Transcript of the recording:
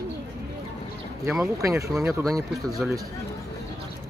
Я могу, конечно, но меня туда не пустят залезть.